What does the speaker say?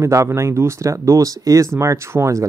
Na indústria dos smartphones, galera.